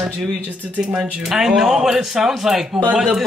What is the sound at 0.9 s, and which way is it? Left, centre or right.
Speech, centre.